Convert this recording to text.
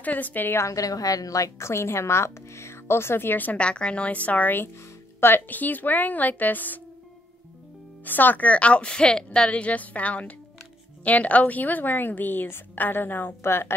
After this video, I'm gonna go ahead and like clean him up. Also, if you hear some background noise, sorry. But he's wearing like this soccer outfit that I just found. And oh, he was wearing these. I don't know, but I